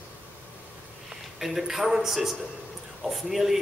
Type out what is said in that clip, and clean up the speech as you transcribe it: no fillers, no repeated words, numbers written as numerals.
And the current system of nearly